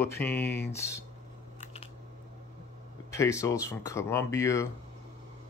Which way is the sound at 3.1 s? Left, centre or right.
Centre.